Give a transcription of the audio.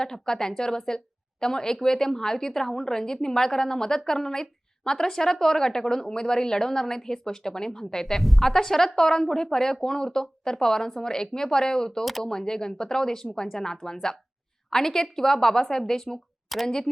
ठपका त्यांच्यावर बसेल. त्यामुळे एक वेळ ते महायुतीत राहून रणजित निंबाळकरांना मदत करणार नाहीत, मात्र शरद पवार गटाकडून उमेदवारी लढवणार नाहीत हे स्पष्टपणे म्हणता येते. आता शरद पवारांपुढे पर्याय कोण उरतो? तर पवारांसमोर एकमेव पर्याय उरतो तो म्हणजे गणपतराव देशमुखांच्या नातवांचा, अनिकेत किंवा बाबासाहेब देशमुख. रणजित.